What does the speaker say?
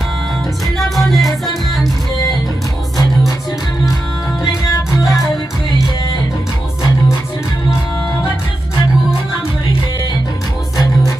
Kinamo neza nanjye, nimuze dukinemo, menya turabikwiye, nimuze dukinemo, abadufite ku nka muri he, nimuze.